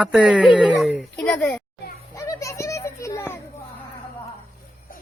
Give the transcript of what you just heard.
হাতে। ঠিক আছে। বেশি বেশি চিল্লায়।